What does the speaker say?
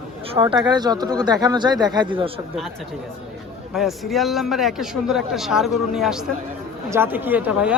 Short আকারে যতটুকু দেখানো যায় দেখাই দিই দর্শকদের। আচ্ছা ঠিক আছে। ভাইয়া, সিরিয়াল নাম্বার একে সুন্দর একটা ষাঁড় গরু নিয়ে আসছেন, যাতে কি এটা ভাইয়া?